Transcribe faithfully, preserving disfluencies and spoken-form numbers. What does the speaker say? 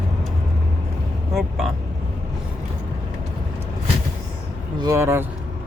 Опа. Зараз.